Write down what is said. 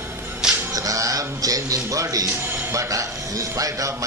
That I am changing body, but in spite of my